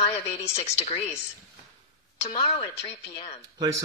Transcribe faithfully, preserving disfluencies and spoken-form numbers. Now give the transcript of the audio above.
High of eighty-six degrees. Tomorrow at three P M Play.